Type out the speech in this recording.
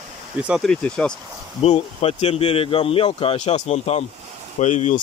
И смотрите, сейчас был под тем берегом мелко, а сейчас вон там появился.